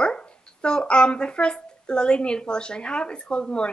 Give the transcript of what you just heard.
So the first Lolli nail polish I have is called Morning.